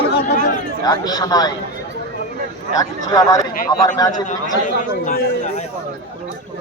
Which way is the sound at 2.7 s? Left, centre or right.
Centre.